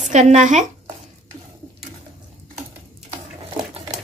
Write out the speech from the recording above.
करना है।